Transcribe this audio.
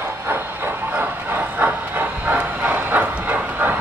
(no speech)